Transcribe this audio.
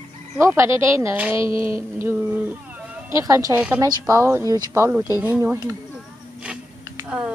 Vô phải đây đây nữa dù cái con chơi có mấy bao dù bao lụt thì như nhau.